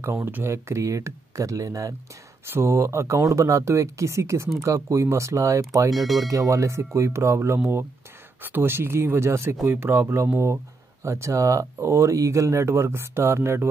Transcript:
Account जो है create कर लेना है। सो अकाउंट बनाते हुए किसी किस्म का कोई मसला आए, पाई नेटवर्क के हवाले से कोई प्रॉब्लम हो, सतोशी की वजह से कोई प्रॉब्लम हो, अच्छा और eagle network, star network.